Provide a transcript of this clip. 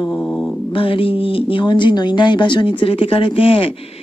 周りに日本人のいない場所に連れてかれて、